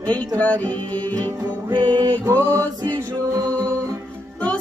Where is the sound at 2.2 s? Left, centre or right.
Right.